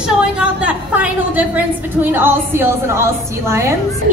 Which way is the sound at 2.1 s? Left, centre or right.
Centre.